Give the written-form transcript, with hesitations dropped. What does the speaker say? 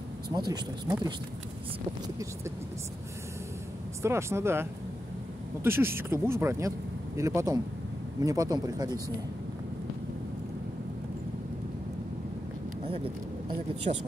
Смотри, что, смотри, что. Смотри, что есть. Страшно, да. Ну ты шишечку-то будешь брать, нет? Или потом? Мне потом приходить с ней. А я, говорит, сейчас.